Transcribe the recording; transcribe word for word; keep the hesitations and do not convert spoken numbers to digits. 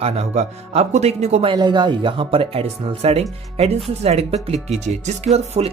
आना होगा। आपको देखने को मिलेगा यहाँ पर additional setting, additional setting पर क्लिक कीजिए, जिसके बाद फुल।